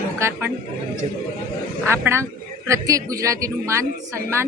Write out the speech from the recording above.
લોકાર્પણ આપણા પ્રત્યેક ગુજરાતીનું માન સન્માન.